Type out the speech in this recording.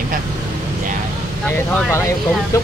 Dạ. Thì thôi và em cũng chúc.